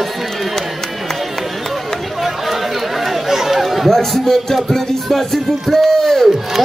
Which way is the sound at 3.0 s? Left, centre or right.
Centre.